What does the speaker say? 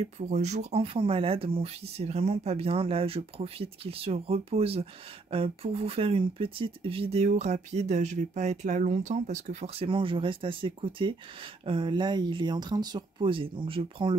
Pour jour enfant malade, mon fils est vraiment pas bien. Là, je profite qu'il se repose pour vous faire une petite vidéo rapide. Je vais pas être là longtemps parce que forcément, je reste à ses côtés. Là, il est en train de se reposer. Donc, je prends le